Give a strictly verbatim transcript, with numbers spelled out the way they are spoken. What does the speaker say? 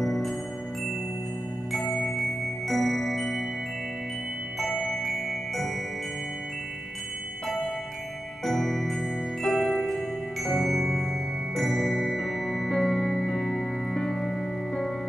(no speech)